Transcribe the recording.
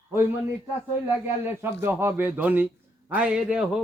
ওই মনিটা চইলা গেলে শব্দ হবে ধ্বনি। আয় রে হো।